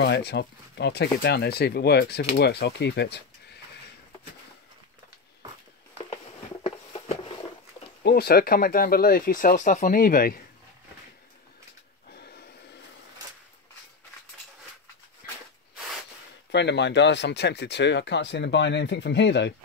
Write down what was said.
Right, I'll take it down there, see if it works. If it works, I'll keep it. Also, comment down below if you sell stuff on eBay. A friend of mine does. I'm tempted to. I can't see him buying anything from here though.